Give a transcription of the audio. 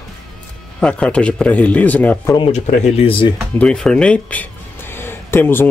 A carta de pré-release, né? A promo de pré-release do Infernape. Temos um